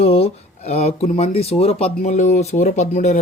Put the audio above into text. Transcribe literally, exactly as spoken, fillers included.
ఆ, కొంతమంది సూరపద్మలు సూరపద్ముడు.